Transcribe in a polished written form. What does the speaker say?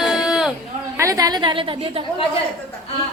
હાલે તા, હાલે તા, હાલે તા, દેતા.